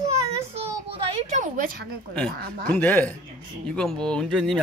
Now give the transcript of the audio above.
후아레스보다 1.5배 작을 거예요, 아마. 근데 이거 뭐 은재님이.